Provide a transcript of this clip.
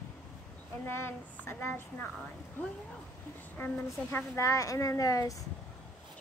And then that's not on. I'm gonna send half of that, and then there's.